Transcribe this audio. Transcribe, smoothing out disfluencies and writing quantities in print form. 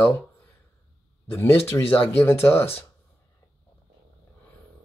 The mysteries are given to us.